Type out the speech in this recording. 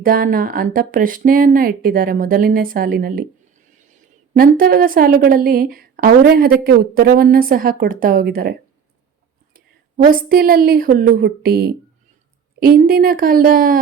ಇದ್ದಾನ ಅಂತ ಪ್ರಶ್ನೆಯನ್ನು ಇಟ್ಟಿದ್ದಾರೆ ಮೊದಲನೇ ಸಾಲಿನಲ್ಲಿ. ನಂತರದ ಸಾಲುಗಳಲ್ಲಿ ಅವರೇ ಅದಕ್ಕೆ ಉತ್ತರವನ್ನು ಸಹ ಕೊಡ್ತಾ ಹೋಗಿದ್ದಾರೆ. ಹೊಸ್ತಿಲಲ್ಲಿ ಹುಲ್ಲು ಹುಟ್ಟಿ. ಇಂದಿನ ಕಾಲದ.